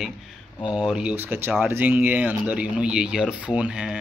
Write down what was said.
और ये उसका चार्जिंग है अंदर, ये ईयरफोन है।